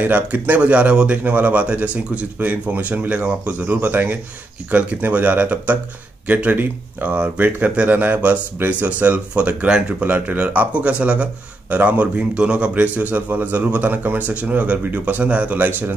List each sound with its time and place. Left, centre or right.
0.0 s a man's voice: right